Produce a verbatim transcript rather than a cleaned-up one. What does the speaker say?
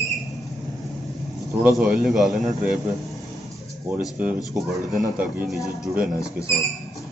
थोड़ा सा ऑयल लगा लेना ट्रे पे और इस पर इसको भर देना ताकि नीचे जुड़े ना इसके साथ।